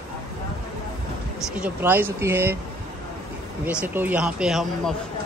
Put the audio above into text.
इसकी जो प्राइस होती है, वैसे तो यहाँ पे हम।